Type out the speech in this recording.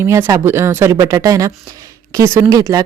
मी हा बटाटा आहे ना खिसून घेतला.